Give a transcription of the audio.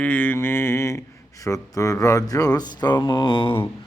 সত্য রজস্তম।